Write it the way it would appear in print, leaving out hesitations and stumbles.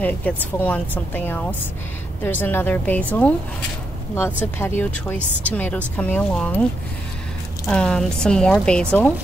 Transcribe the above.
It gets full on something else. There's another basil. Lots of PatioChoice tomatoes coming along. Some more basil.